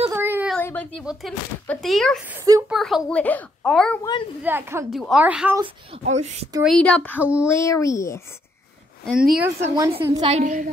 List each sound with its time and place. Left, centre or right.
0.1 s a sound: centre
0.6 s speech: centre
2.7 s speech: centre
4.0 s speech: centre
4.4 s a woman's voice: centre
5.6 s speech: right
6.6 s speech: centre
7.4 s speech: centre
9.0 s speech: centre
9.8 s speech: centre